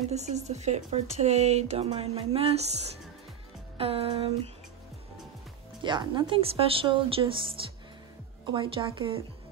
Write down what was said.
This is the fit for today. Don't mind my mess. Yeah, nothing special, just a white jacket,